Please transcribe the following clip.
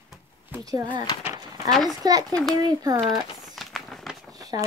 You too are. I'll just collect the new parts. Shall